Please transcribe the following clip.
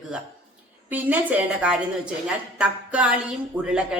പിന്നെ ചെയ്യേണ്ട കാര്യം എന്ന് വെച്ച് കഴിഞ്ഞാൽ തക്കാളിയും ഉരുളക്കിഴങ്ങും.